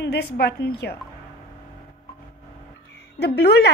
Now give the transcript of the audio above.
This button here. The blue